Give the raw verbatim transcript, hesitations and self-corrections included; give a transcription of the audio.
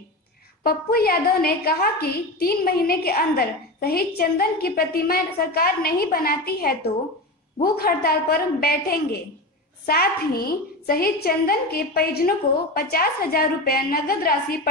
पप्पू यादव ने कहा कि तीन महीने के अंदर शहीद चंदन की प्रतिमा सरकार नहीं बनाती है तो भूख हड़ताल पर बैठेंगे। साथ ही शहीद चंदन के परिजनों को पचास हजार रुपये नगद राशि।